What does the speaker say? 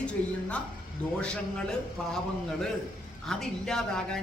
ചെയ്യുന്ന ദോഷങ്ങൾ, പാപങ്ങൾ അതില്ലാതാകാൻ.